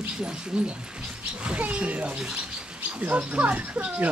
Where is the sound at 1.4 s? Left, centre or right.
Right.